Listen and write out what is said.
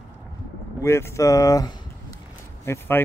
With, if I